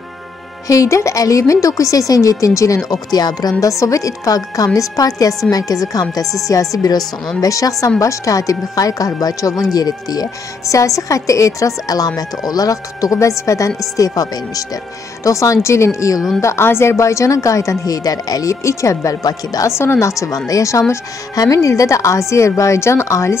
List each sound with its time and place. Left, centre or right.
0.7 s a woman's voice: left
2.9 s speech: left
3.6 s a woman's voice: left
13.9 s a woman's voice: left
19.7 s a woman's voice: left